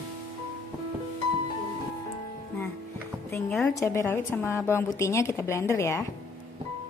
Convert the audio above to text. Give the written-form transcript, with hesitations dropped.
Nah, tinggal cabai rawit sama bawang putihnya kita blender ya.